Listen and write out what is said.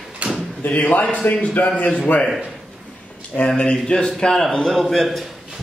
That he likes things done his way, and that he's just kind of a little bit